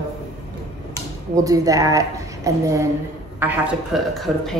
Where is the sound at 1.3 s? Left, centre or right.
Centre.